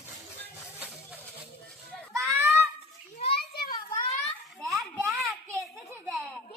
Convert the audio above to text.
কি হয়েছে বাবা? দেখ দেখ কে এসেছে দেখ।